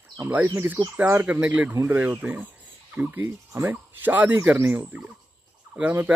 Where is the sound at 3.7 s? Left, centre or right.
Right.